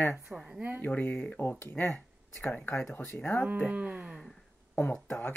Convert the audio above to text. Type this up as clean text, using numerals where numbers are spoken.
そうやね。より大きいね、力に変えてほしいなって思ったわけ。